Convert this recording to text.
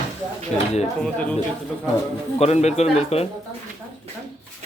এই যে হ্যাঁ, করেন, বের করেন, বের করেন।